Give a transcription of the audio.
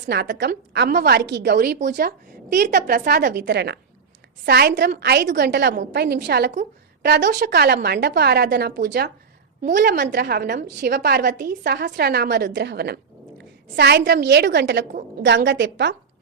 స్నాతకం, అమ్మవారికి గౌరీ పూజ, తీర్థ ప్రసాద వితరణ. సాయంత్రం 5:30 ప్రదోషకాల మండప ఆరాధన పూజ, మూలమంత్ర హవనం, శివపార్వతి సహస్రనామ రుద్రహవనం. సాయంత్రం 7 గంటలకు గంగతెప్ప.